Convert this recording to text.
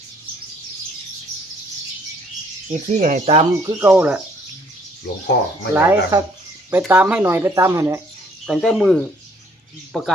FC ก็ให้ตามคือเก่าแหละ หลวงพ่อไม่ หลายครับ ไปตามให้หน่อยไปตามให้หน่อยตั้งแต่มือประกาศ